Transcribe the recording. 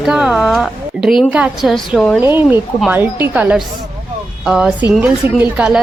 ఇంకా డ్రీమ్ క్యాచర్స్లోనే మీకు multi colours, single single colour.